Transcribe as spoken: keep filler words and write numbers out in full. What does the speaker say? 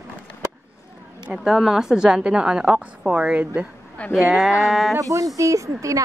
Ito, mga estudyante ng ano, Oxford. Yes. Nabuntis, tina.